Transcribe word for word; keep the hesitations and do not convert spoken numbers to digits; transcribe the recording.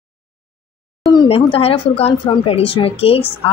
मैं हूं Tahira Furqan from traditional cakes.